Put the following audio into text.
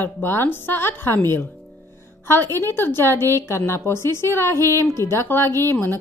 Heartburn saat hamil. Hal ini terjadi karena posisi rahim tidak lagi menekan.